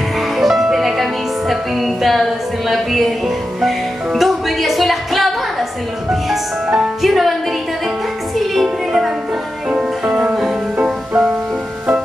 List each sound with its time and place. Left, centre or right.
0.4 s music: centre
6.8 s music: centre
8.4 s music: centre